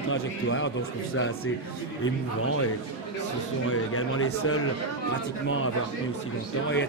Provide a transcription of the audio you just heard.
Trajectoire, donc je trouve ça assez émouvant et ce sont également les seuls pratiquement à avoir tenu aussi longtemps et